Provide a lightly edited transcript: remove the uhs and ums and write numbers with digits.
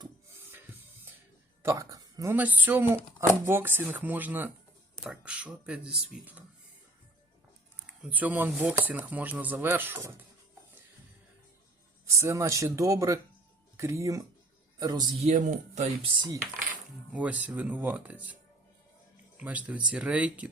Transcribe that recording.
Так, ну на цьому unboxing можна. Так, що опять зі світлом? На цьому unboxing можна завершувати. Все наче добре, крім роз'єму Type-C. Ось винуватець. Бачите, оці рейки.